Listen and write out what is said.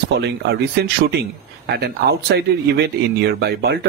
Following a recent shooting at an outsider event in nearby Baltar.